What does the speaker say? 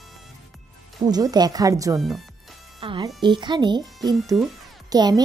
পুজো দেখার জন্য। আর এখানে কিন্তু ক্যামেরা।